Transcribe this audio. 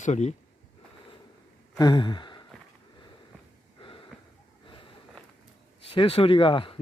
소리. 새소리가.